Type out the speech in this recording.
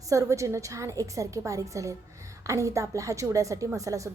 सर्व जिन्नस छान एकसारखे बारीक झालेत आणि इथं आपला हा चिवड्यासाठी मसालासुद्धा.